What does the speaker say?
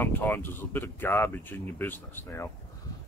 Sometimes there's a bit of garbage in your business. Now,